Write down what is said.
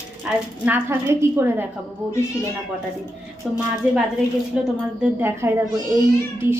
আর না থাকলে কি করে দেখাবো, বৌদি ছিল না কটা দিন। তো মা যে বাজারে গেছিলো তোমাদের দেখাই, দেখো এই ডিশ।